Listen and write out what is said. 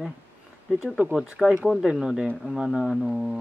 で、ちょっとこう使い込んでるので、